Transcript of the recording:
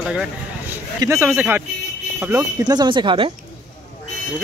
लग रहा है। कितने समय से खा आप लोग, कितने समय से खा रहे हैं?